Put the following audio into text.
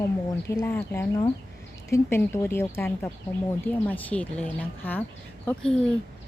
อร์โมนที่รากแล้วเนาะซึ่งเป็นตัวเดียวกันกับฮอร์โมนที่เอามาฉีดเลยนะคะ ก็คือ